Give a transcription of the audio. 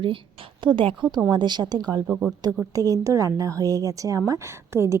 তো দেখো তোমাদের সাথে গল্প করতে করতে কিন্তু রান্না হয়ে গেছে আমার। তো এদিকে।